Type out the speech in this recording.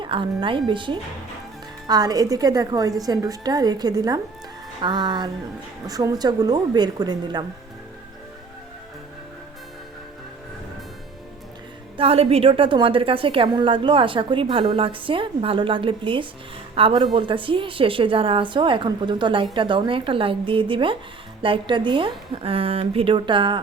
আর নাই বেশি। আর এদিকে দেখো এই যে স্যান্ডউইচটা রেখে দিলাম, আর সমুচাগুলো বের করে নিলাম। তাহলে ভিডিওটা তোমাদের কাছে কেমন লাগলো? আশা করি ভালো লাগছে। ভালো লাগলে প্লিজ আবারও বলতেছি, শেষে যারা আছো এখন পর্যন্ত লাইকটা দাও না, একটা লাইক দিয়ে দিবে। লাইকটা দিয়ে ভিডিওটা।